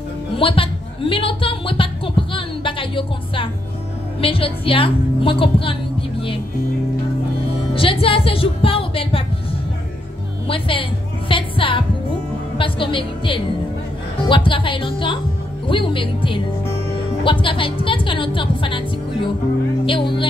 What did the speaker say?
Mwen pat, men lontan mwen pat konprann bagay yo konsa. Men jodi a, mwen konprann pi byen. Jodi a se jou pa w, bèl papi. Mwen fè fèt sa a pou ou paske w merite l. W ap travay lontan, wi ou merite l. W ap travay trè trè lontan pou fanatik ou yo e ou.